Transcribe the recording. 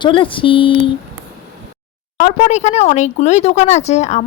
চলেছি। তারপর এখানে অনেকগুলোই দোকান আছে।